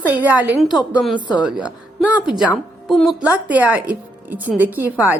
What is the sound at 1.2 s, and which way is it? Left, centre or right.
Speech, centre.